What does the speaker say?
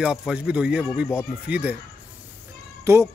आप फर्श भी धोइए, वो भी बहुत मुफीद है। तो।